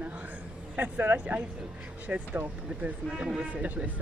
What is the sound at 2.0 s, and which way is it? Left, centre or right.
Speech, right.